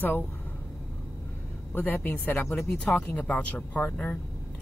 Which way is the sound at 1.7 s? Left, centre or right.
Left.